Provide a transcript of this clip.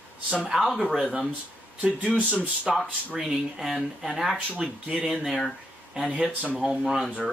some algorithms to do some stock screening and actually get in there and hit some home runs.